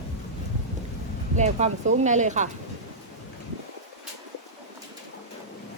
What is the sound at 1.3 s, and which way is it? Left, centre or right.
A woman's voice, right.